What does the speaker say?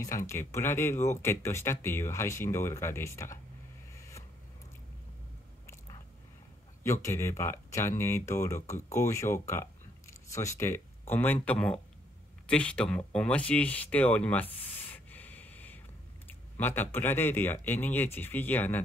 3系プラレールをゲットしたっていう配信動画でした。よければチャンネル登録、高評価、そしてコメントもぜひともお待ちしております。またプラレールや N ゲージ、フィギュアなど。